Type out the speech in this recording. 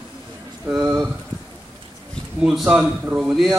Mulți ani România!